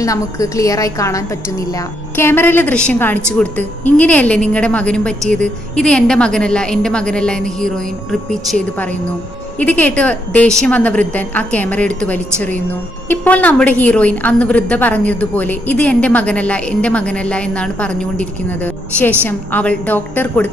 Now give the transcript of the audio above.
നമുക്ക് ക്ലിയറായി കാണാൻ പറ്റുന്നില്ല. ക്യാമറയിലെ ദൃശ്യം കാണിച്ചു കൊടുത്ത് ഇങ്ങനെയല്ലേ നിങ്ങളുടെ മകനും പറ്റിയത്, ഇത് എന്റെ മകനല്ല എന്റെ മകനല്ല എന്ന് ഹീറോയിൻ റിപ്പീറ്റ് ചെയ്ത് പറയുന്നു. ഇത് കേട്ട് ദേഷ്യം വന്ന വൃദ്ധൻ ആ ക്യാമറ എടുത്ത് വലിച്ചെറിയുന്നു. ഇപ്പോൾ നമ്മുടെ ഹീറോയിൻ അന്ന് വൃദ്ധ പറഞ്ഞതുപോലെ ഇത് എന്റെ മകനല്ല എന്റെ മകനല്ല എന്നാണ് പറഞ്ഞുകൊണ്ടിരിക്കുന്നത്. ശേഷം അവൾ ഡോക്ടർ കൊടുത്ത